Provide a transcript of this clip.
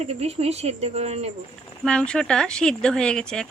থেকে 20 মিনিট সিদ্ধ করে নেব। মাংসটা সিদ্ধ হয়ে গেছে।